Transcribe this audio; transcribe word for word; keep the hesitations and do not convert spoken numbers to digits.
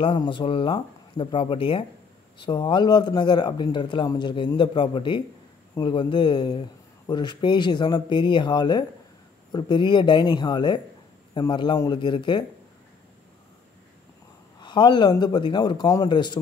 நம்ம சொல்லலாம் இந்த ப்ராப்பர்ட்டியை. ஸோ ஆழ்வார் நகர் அப்படின்ற இடத்துல அமைஞ்சிருக்க இந்த ப்ராப்பர்ட்டி உங்களுக்கு வந்து ஒரு ஸ்பேஷியஸான பெரிய ஹாலு, ஒரு பெரிய டைனிங் ஹாலு, இந்த மாதிரிலாம் உங்களுக்கு இருக்குது. ஹாலில் வந்து பார்த்திங்கன்னா ஒரு காமன் ரெஸ்ட்.